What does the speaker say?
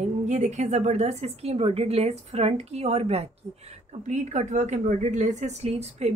ये देखें ज़बरदस्त इसकी embroidered less front की और बैक की, complete cutwork embroidered less है। स्लीव्स पे।